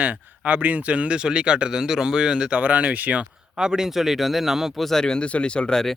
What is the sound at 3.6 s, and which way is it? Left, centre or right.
Speech, centre.